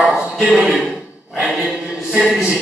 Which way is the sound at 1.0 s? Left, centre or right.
Centre.